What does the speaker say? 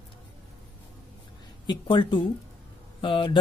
equal to.